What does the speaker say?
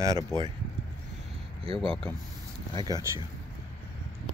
Attaboy. You're welcome. I got you.